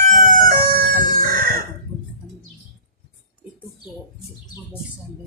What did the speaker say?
Meron pala ako nakalimutan. Pagpunta kami. Ito po, hindi ko mabuksan.